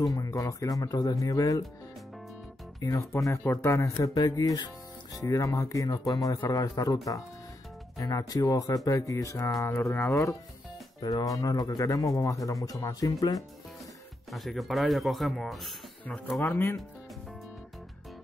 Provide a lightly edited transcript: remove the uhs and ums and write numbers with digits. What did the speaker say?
Resumen con los kilómetros de desnivel y nos pone exportar en GPX. Si diéramos aquí nos podemos descargar esta ruta en archivo GPX al ordenador, pero no es lo que queremos, vamos a hacerlo mucho más simple. Así que para ello cogemos nuestro Garmin.